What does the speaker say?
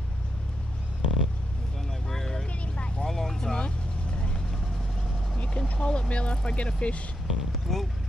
I don't know where pylons are. You control it, Mila, if I get a fish. Well,